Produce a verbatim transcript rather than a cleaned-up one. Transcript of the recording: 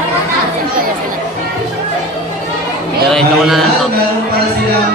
Diretso ko na lang to. Meron pala silang.